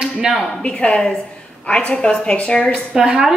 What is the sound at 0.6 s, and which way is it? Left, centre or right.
A woman's voice, left.